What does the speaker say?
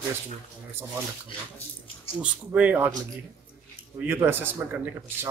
Store सामान रखा हुआ था, उसमें आग लगी है। तो ये तो असेसमेंट करने के पश्चात।